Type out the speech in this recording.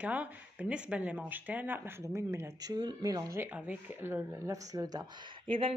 بالنسبة les manches تاعنا مخدومين من ال tulle mélangé avec نفس le daim. إذا.